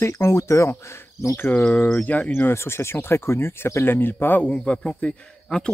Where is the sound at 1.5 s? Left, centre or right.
Left.